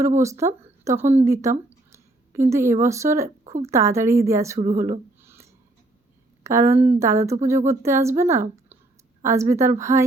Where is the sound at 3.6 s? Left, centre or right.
Centre.